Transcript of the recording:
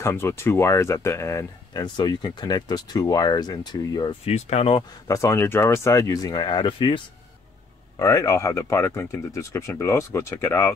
Comes with two wires at the end, and so you can connect those two wires into your fuse panel that's on your driver's side using an AdaFuse. Alright, I'll have the product link in the description below, so go check it out.